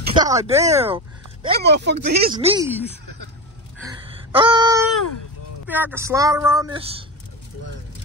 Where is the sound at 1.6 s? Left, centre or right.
Right.